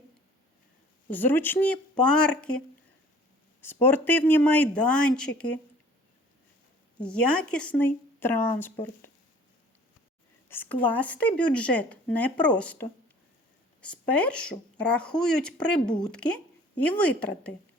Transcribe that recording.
Зручні парки, спортивні майданчики, якісний транспорт. Скласти бюджет непросто. Спершу рахують прибутки і витрати.